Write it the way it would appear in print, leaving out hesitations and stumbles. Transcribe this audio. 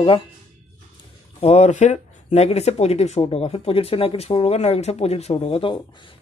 होगा और फिर नेगेटिव से पॉजिटिव शॉर्ट होगा, फिर पॉजिटिव से नेगेटिव शॉर्ट होगा, नेगेटिव से पॉजिटिव शॉर्ट होगा। तो।